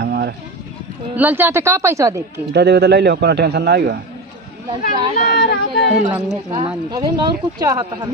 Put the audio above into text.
हमारा। ललचाते का पैसा देख के? दे देवे तो ले लो, कोनो टेंशन ना आइबा। अरे मम्मी से मना नहीं। अबे और कुछ चाहत है।